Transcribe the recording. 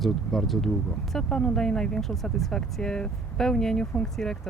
Bardzo długo. Co panu daje największą satysfakcję w pełnieniu funkcji rektora?